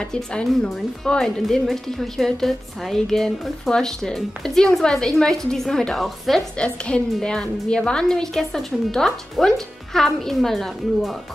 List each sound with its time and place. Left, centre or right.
0.1 s a woman's voice: centre
6.6 s a woman's voice: centre